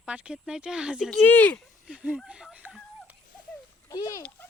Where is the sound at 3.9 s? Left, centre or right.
Left.